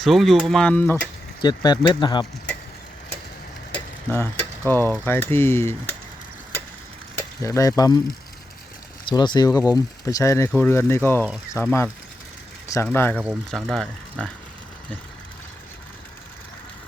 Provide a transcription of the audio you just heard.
สูงอยู่ประมาณ 7-8 เมตรนะครับ นะก็ใครที่ อยากได้ปั๊ม โซลาร์เซลล์ครับผมไปใช้ในครัวเรือนนี่ก็สามารถ สั่งได้ครับผมสั่งได้นะ นี่